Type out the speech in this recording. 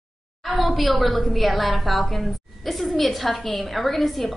I won't be overlooking the Atlanta Falcons. This is going to be a tough game, and we're going to see if